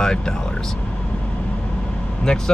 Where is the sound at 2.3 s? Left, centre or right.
Centre.